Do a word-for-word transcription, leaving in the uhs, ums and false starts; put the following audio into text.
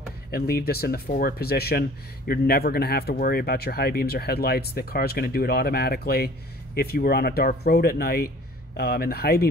And leave this in the forward position. You're never gonna have to worry about your high beams or headlights. The car's gonna do it automatically. If you were on a dark road at night, um, and the high beam